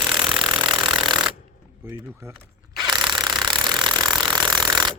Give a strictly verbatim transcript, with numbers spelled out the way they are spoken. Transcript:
Бо Ілюха.